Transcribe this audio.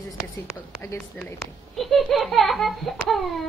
Kasi pag against the light eh.